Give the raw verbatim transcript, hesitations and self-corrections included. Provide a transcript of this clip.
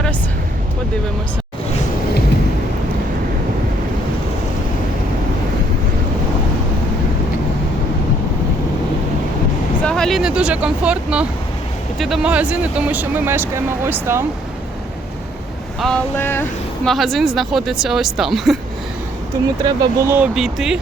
Зараз подивимося. Взагалі не дуже комфортно йти до магазину, тому що ми мешкаємо ось там. Але магазин знаходиться ось там. Тому треба було обійти.